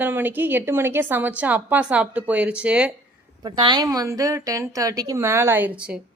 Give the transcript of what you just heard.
மணிக்கு 8 மணிக்கே சமைச்சு அப்பா சாப்பிட்டு போயிருச்சு. இப்போ டைம் வந்து 10:30க்கு மேலே ஆயிருச்சு.